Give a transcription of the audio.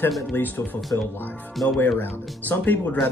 Contentment leads to a fulfilled life. No way around it. Some people would rather